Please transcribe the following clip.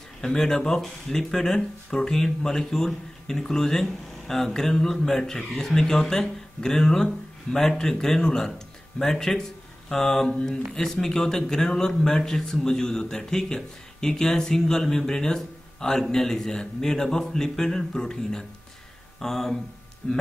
Made up of lipid and protein molecule including granular matrix. जिसमें क्या होता है, ग्रेनुलर मैट्रिक्स, इसमें क्या होता है, ग्रेनुलर मैट्रिक्स मौजूद होता है, ठीक है। ये क्या है, single membranous organelles है, made up of lipid and protein है।